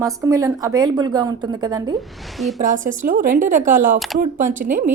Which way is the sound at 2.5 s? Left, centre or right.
Right.